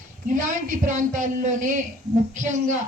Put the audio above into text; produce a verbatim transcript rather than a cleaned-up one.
ఇలాంటి ప్రాంతాల్లోనే ముఖ్యంగా.